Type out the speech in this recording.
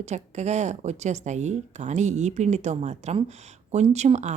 చక్కగా వచ్చేస్తాయి. కానీ ఈ పిండితో మాత్రం కొంచెం.